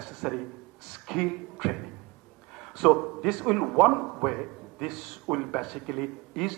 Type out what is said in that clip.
Necessary skill training. So this will one way, this will basically ease.